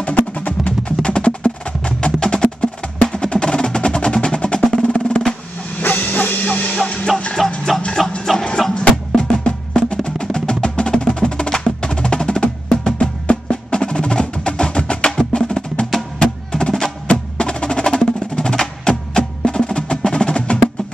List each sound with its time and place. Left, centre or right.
0.0 s music: left
1.0 s wood block: left
2.1 s music: left
3.1 s percussion: left
5.8 s dog: left
7.4 s music: centre
9.1 s music: left
13.3 s wood block: left
16.2 s music: centre
17.1 s percussion: left